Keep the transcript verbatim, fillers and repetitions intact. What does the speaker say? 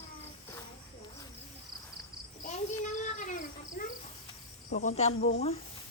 Hindi na nga ka na nakatman. Kukunti ang bunga.